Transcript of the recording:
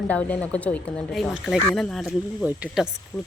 ഉണ്ടാവില്ലേ എന്നൊക്കെ ചോദിക്കുന്നുണ്ട്. മക്കളെ ഇങ്ങനെ നടന്നു പോയിട്ടോ സ്കൂൾ.